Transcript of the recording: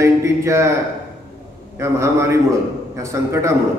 19च्या या महामारीमुळं, या संकटामुळं.